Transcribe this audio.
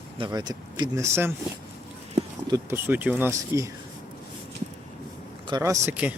Давайте піднесемо. Тут, по суті, у нас і карасики.